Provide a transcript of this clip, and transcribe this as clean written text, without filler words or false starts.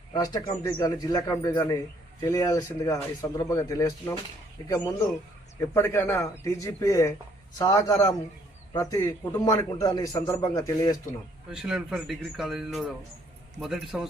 రాష్ట్ర కమిటీ కానీ జిల్లా కమిటీ కానీ తెలియాల్సిందిగా ఈ సందర్భంగా తెలియజేస్తున్నాం. ఇక ముందు ఎప్పటికైనా టీజీపీఏ సహకారం ప్రతి కుటుంబానికి ఉంటుందని ఈ సందర్భంగా తెలియజేస్తున్నాం. Social welfare degree కాలేజీలో మొదటి సంవత్సరం.